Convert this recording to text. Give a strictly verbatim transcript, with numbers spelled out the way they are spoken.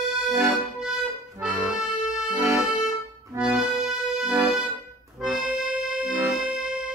(no speech)